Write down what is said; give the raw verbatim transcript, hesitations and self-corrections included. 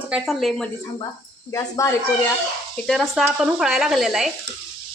काय चाललंय मध्ये? थांबा, गॅस बारीक करूया. इथे रस्सा आपण उकळायला लागलेला आहे.